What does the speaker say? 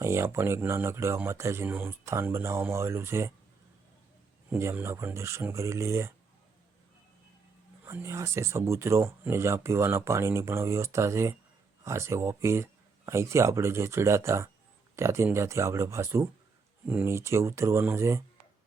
અહીંયા પણ એક નાનકડું એવા માતાજીનું સ્થાન બનાવવામાં આવેલું છે, જેમના પણ દર્શન કરી લઈએ. અને આ છે ચબૂતરો અને જ્યાં પીવાના પાણીની પણ વ્યવસ્થા છે. આ છે ઓફિસ. અહીંથી આપણે જે ચડ્યા હતા ત્યાંથી ને ત્યાંથી આપણે પાછું નીચે ઉતરવાનું છે.